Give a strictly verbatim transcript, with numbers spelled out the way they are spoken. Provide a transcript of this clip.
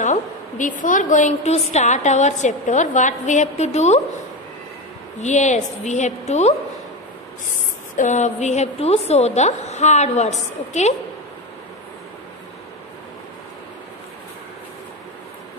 Now, before going to start our chapter, what we have to do? Yes, we have to uh, we have to show the hard words. Okay.